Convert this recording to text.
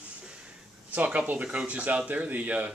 Saw a couple of the coaches out there, the